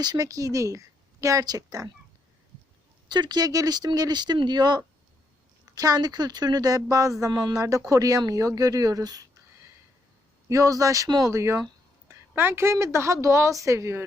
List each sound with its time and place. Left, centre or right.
0.0 s speech: right
3.1 s speech: right
5.7 s speech: right
10.5 s speech: right
11.3 s a sound: right
12.3 s a woman's voice: right